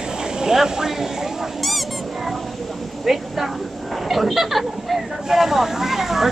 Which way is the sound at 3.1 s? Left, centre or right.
Centre.